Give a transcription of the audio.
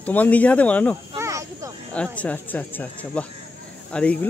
তোমার নিজে হাতে বানানো? হ্যাঁ, একদম। আচ্ছা আচ্ছা আচ্ছা আচ্ছা, বাহ। আর এইগুলো?